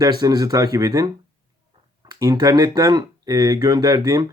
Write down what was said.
Derslerinizi takip edin. İnternetten gönderdiğim.